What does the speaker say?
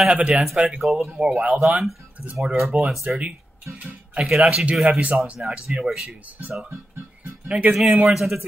I have a dance pad I could go a little bit more wild on because it's more durable and sturdy. I could actually do heavy songs now. I just need to wear shoes. So it gives me more incentive to